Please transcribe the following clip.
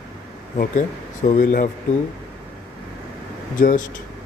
Okay, so we'll have to just